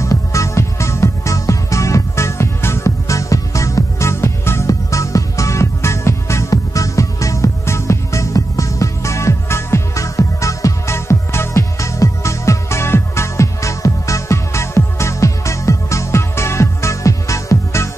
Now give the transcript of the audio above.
(no speech)